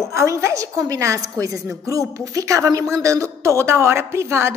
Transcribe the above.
Ao invés de combinar as coisas no grupo, ficava me mandando toda hora privado.